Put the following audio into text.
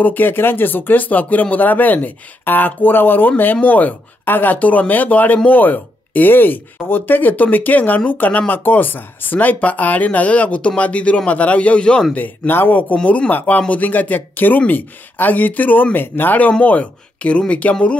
Nkuruki ya kiria Jesu Kristo akuire mutharabene, akuragwa rume e mwoyo, agaturwa metho ari mwoyo. Ii, guti gitumi king'anu kana makosa Sniper ari nayo ya gutuma athithirwa matharau jau jonthe, nawe ukumuruma wamuthingatia kirumi, agiti rume na ari o mwoyo, kirumi kia Murungu.